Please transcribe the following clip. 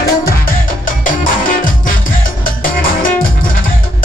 (no speech)